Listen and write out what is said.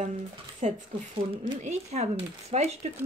Sets gefunden. Ich habe mir zwei Stück